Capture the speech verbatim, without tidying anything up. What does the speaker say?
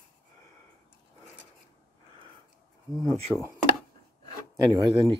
I'm not sure. Anyway, then you